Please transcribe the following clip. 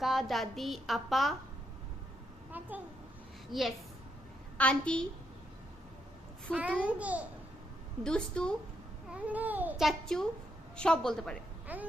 দাদি, আপা, yes, aunty, ফুতু, দুস্তু, চাচু সব বলতে পারে।